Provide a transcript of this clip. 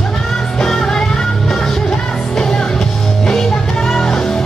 Нас говорят наши жесты, и тогда.